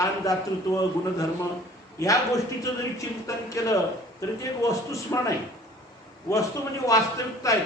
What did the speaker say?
दातृत्व, गुणधर्म या गोष्टीचं जरी चिंतन केलं तरी ते एक वस्तुस्मरण आहे. वस्तू म्हणजे वास्तविकता आहे.